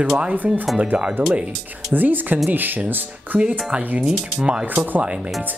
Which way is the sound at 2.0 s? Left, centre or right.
Right.